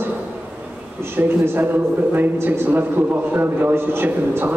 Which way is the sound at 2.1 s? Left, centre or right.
Right.